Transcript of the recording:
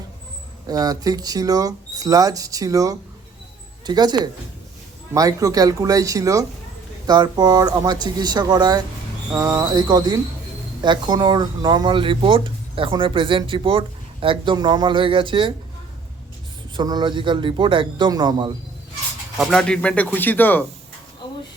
ঠিক ছিল, স্লাজ ছিল, ঠিক আছে, মাইক্রো ক্যালকুলাই ছিল। তারপর আমার চিকিৎসা করায় এই কদিন, এখন ওর নর্মাল রিপোর্ট, এখন ওর প্রেজেন্ট রিপোর্ট একদম নর্মাল হয়ে গেছে। সোনোলজিক্যাল রিপোর্ট একদম নর্মাল। আপনার ট্রিটমেন্টে খুশি তো? অবশ্যই।